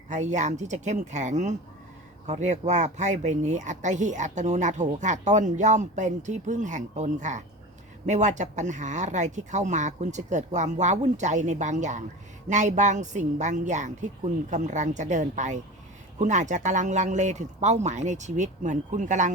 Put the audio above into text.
พยายามที่จะเข้มแข็ง เขาเรียกว่าไพ่ใบนี้ อัตหิอัตโนนาโถค่ะ ตนย่อมเป็นที่พึ่งแห่งตนค่ะ ไม่ว่าจะปัญหาอะไรที่เข้ามาคุณจะเกิดความว้าวุ่นใจในบางอย่าง ในบางสิ่งบางอย่างที่คุณกำลังจะเดินไป คุณอาจจะกำลังลังเลถึงเป้าหมายในชีวิต เหมือนคุณกำลัง